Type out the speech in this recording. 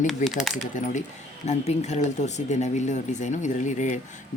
ಬೇಕಾದ ಸಿಗುತ್ತೆ ನೋಡಿ. ನಾನು ಪಿಂಕ್ ಹರಳಲ್ಲಿ ತೋರಿಸಿದ್ದೆ ನವಿಲು ಡಿಸೈನು. ಇದರಲ್ಲಿ.